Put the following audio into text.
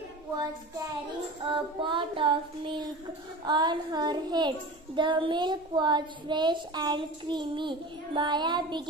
Was carrying a pot of milk on her head. The milk was fresh and creamy. Maya began.